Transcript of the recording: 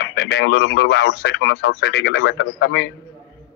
ব্যাঙ্গালোর বা আউটসাইড কোনো সাউথ সাইডে গেলে বেটার। আমি।